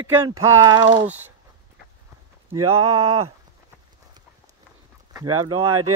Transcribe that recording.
Chicken piles. Yeah. You have no idea.